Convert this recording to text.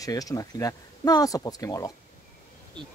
Się jeszcze na chwilę na Sopockie Molo. I